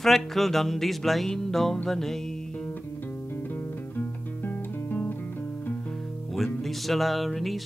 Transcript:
Freckled and he's blind of an eye. With the siller in his